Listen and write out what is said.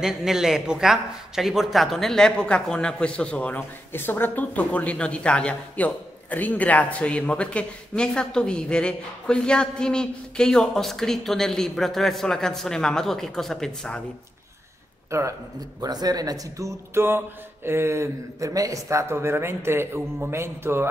Nell'epoca, ci ha riportato nell'epoca con questo suono e soprattutto con l'inno d'Italia. Io ringrazio Irmo perché mi hai fatto vivere quegli attimi che io ho scritto nel libro attraverso la canzone Mamma. Tu a che cosa pensavi? Allora, buonasera innanzitutto. Per me è stato veramente un momento.